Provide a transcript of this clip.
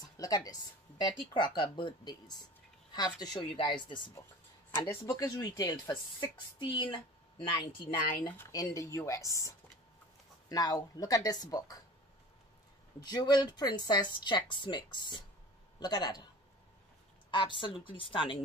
Look at this. Betty Crocker Birthdays. Have to show you guys this book. And this book is retailed for $16.99 in the US. Now, look at this book. Jeweled Princess Chex Mix. Look at that. Absolutely stunning.